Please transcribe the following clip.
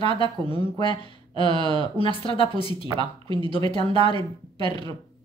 Comunque una strada positiva, quindi dovete andare per